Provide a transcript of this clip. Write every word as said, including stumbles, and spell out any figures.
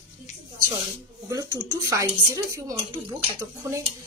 চলো ওগুলো two two five zero if you want to book এতক্ষণে।